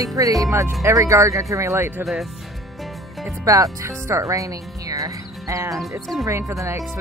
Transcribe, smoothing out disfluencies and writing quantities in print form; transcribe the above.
Pretty much every gardener can relate to this. It's about to start raining here, and it's going to rain for the next